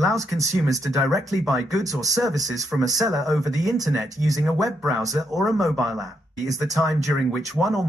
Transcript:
Allows consumers to directly buy goods or services from a seller over the internet using a web browser or a mobile app. Is the time during which one or